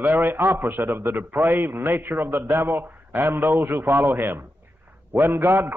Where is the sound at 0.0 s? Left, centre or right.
Right.